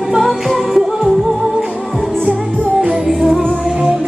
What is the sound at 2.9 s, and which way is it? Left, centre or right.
Music, centre.